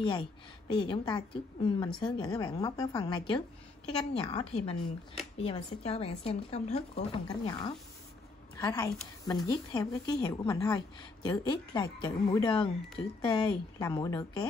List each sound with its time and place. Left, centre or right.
0.7 s a woman's voice: centre